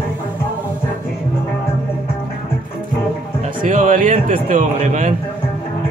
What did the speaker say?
Ha sido valiente este hombre, man.